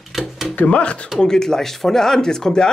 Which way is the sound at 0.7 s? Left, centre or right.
Left.